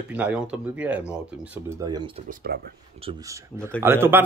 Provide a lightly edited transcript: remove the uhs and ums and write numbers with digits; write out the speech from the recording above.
Przepinają, to my wiemy o tym i sobie zdajemy z tego sprawę. Oczywiście. Dlatego Ale to bardzo.